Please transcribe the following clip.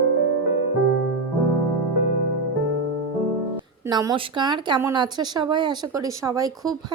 নমস্কার, কেমন আছো সবাই? আশা করি সবাই খুব